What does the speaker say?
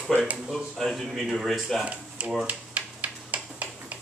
Quick. Oops, I didn't mean to erase that. 4.